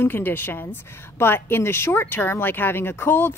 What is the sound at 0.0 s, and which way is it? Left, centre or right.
Speech, left.